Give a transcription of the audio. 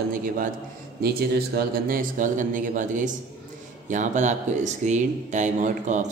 करने के बाद नीचे जो स्क्रॉल करना है, स्क्रॉल करने के बाद गाइस यहाँ पर आपको screen time out का।